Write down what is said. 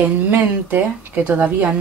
En mente, que todavía